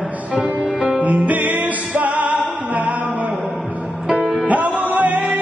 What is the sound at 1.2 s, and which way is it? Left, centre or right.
Music, right.